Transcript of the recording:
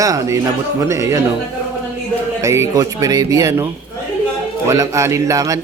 Inabot mo na eh. Yan oh. Kay Coach Peredi yan oh. Walang alinlangan.